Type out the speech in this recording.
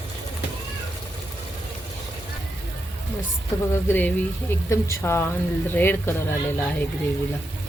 मस्त बघा ग्रेव्ही एकदम छान रेड कलर आलेला आहे ग्रेव्हीला.